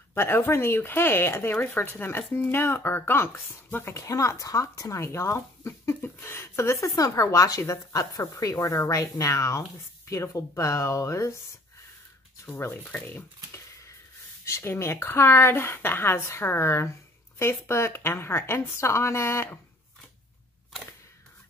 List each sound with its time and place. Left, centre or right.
0.1 s speech: left
3.9 s a woman's voice: left
7.0 s a woman's voice: left
12.4 s speech: left
14.4 s a woman's voice: left